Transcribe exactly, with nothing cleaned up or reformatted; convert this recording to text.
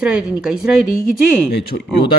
이스라엘이니까 이스라엘이 이기지? 네, 저 요단.